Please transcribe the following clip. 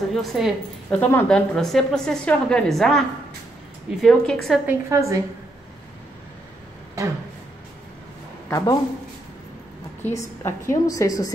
Viu? Eu tô mandando pra você se organizar e ver o que que você tem que fazer. Tá bom? Aqui eu não sei se você